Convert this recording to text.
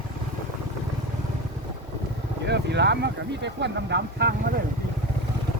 เจอผีหลามมันก็มีแต่ควันดำๆ ทางมาเลย